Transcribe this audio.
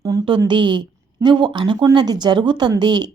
ఉంటుంది. నువ్వు అనుకున్నది జరుగుతుంది.